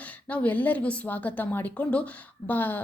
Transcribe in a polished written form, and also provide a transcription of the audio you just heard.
ನಾವು ಎಲ್ಲರಿಗೂ ಸ್ವಾಗತ ಮಾಡಿಕೊಂಡು.